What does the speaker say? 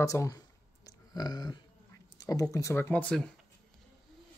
Pracą obu końcówek mocy.